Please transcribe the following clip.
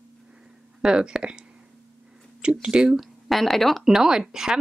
Okay. And I don't know, I have